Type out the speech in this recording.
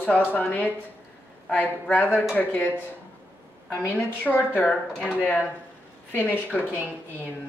Sauce on it. I'd rather cook it a minute shorter and then finish cooking in.